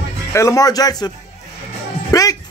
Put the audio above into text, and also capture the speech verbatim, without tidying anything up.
Hey, Lamar Jackson, big.